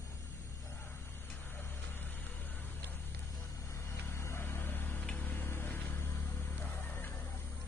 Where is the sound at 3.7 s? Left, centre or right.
Left.